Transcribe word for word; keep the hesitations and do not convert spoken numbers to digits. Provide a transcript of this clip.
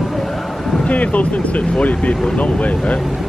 I can't those things fit forty people. No way, right?